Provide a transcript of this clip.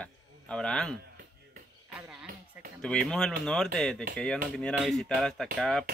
Abraham. Abraham, exactamente. Tuvimos el honor de que ella nos viniera a visitar hasta acá.